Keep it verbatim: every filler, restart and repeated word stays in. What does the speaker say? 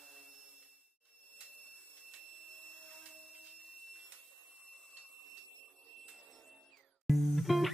(no speech)